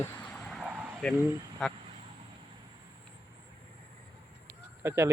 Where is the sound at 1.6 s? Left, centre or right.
Centre.